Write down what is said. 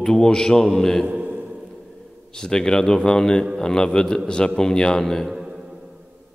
Odłożony, zdegradowany, a nawet zapomniany.